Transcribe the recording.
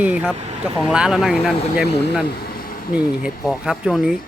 นี่ครับเจ้าของร้านเรานั่งอยู่นั่นคุณยายหมุนนั่น นี่เห็ดเผาะครับช่วงนี้